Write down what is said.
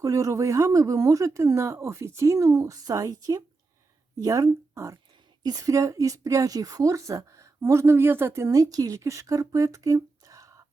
Кольорової гами ви можете на офіційному сайті Yarn Art. Із пряжі Forza можна в'язати не тільки шкарпетки,